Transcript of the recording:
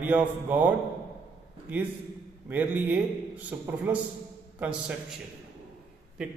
Idea of God is merely a superfluous conception. ਤੇ।